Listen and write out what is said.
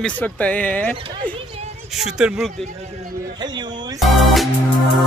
इस वक्त आए हैं शुतुरमुर्ग देखने के लिए। हेलो।